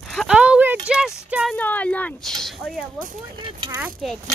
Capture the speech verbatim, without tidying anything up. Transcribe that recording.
Oh, we're just done our lunch. Oh yeah, look what your cat did.